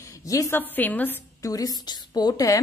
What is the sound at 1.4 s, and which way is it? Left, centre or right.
A woman's voice, left.